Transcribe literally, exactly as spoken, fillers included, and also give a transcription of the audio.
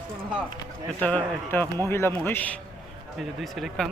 এটা একটা মহিলা মহিষ, এই যে দুই সাইডে কান।